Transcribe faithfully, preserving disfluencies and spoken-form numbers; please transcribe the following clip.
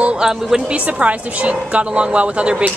Um, we wouldn't be surprised if she got along well with other big